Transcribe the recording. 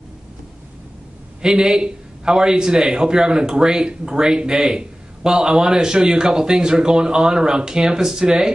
Hey Nate, how are you today? Hope you're having a great, great day. Well, I want to show you a couple things that are going on around campus today.